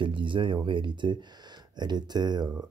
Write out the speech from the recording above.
Qu'elle disait, et en réalité, elle était